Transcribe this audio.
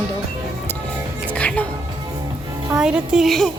കണ്ടോ? 1000.